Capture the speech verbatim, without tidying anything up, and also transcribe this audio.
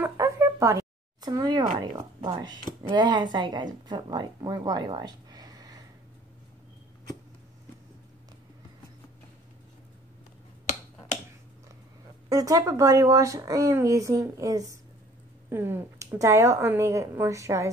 Of your body, some of your body wash. Yeah, sorry guys, put body, more body wash. The type of body wash I am using is mm, Dial Omega Moisturizer.